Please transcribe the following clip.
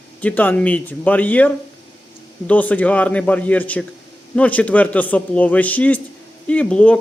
Титан мідь бар'єр, досить гарний бар'єрчик, 0,4 сопло V6 і блок.